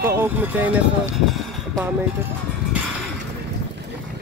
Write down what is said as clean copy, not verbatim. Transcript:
Ook meteen even een paar meter.